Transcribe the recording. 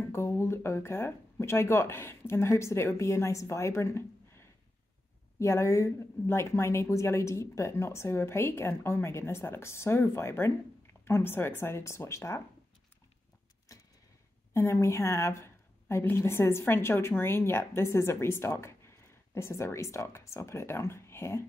Gold Ochre, which I got in the hopes that it would be a nice vibrant yellow, like my Naples Yellow Deep, but not so opaque. And oh my goodness, that looks so vibrant. I'm so excited to swatch that. And then we have, I believe this is French Ultramarine. Yep, this is a restock. This is a restock, so I'll put it down here.